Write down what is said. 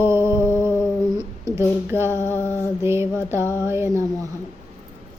ఓం దుర్గా దేవతాయ నమః.